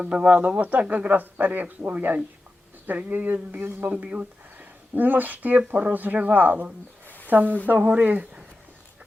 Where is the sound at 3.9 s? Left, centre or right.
Right.